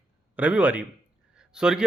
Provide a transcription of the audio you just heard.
रविवारी स्वर्गीय.